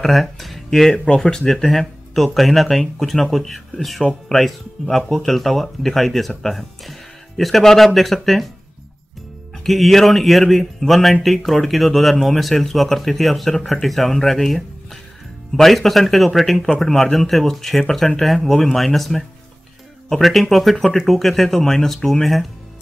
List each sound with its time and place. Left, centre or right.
0.0 s speech: centre
0.9 s speech: centre
9.6 s speech: centre